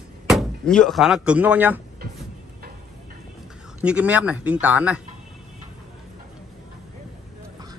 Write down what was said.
Nhựa khá là cứng các bác nhá. Như cái mép này, đinh tán này.